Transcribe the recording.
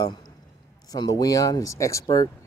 from the Huion. It's Expert.